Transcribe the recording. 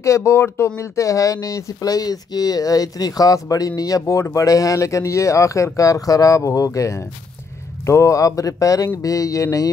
के बोर्ड तो मिलते हैं नहीं, सप्लाई इसकी इतनी ख़ास बड़ी नहीं है, बोर्ड बड़े हैं, लेकिन ये आखिरकार ख़राब हो गए हैं, तो अब रिपेयरिंग भी ये नहीं।